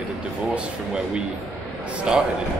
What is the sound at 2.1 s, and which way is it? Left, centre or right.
Speech, centre.